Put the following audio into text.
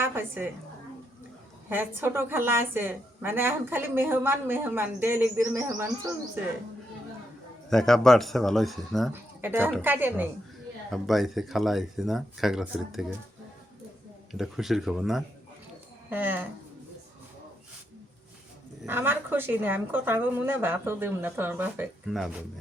বাপ আছে, হ্যাঁ, ছোট খালা আছে, মানে এখন খালি মেহমান মেহমান, ডেলি দিন মেহমান চলছে। দেখ আব্বা আসছে, ভালো হয়েছে না? এটা এখন কাটে নেই। আব্বা আইছে, খালা আইছে না খাগড়াছড়ির থেকে, এটা খুশির খবর না? হ্যাঁ, আমার খুশি নেই, আমি কথা মনে ভাতও দিব না তোমার বাপে। না।